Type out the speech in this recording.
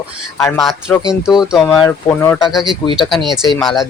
আর মাত্র কিন্তু তোমার 15 টাকা কি 20 টাকা নিয়েছে এই মালা।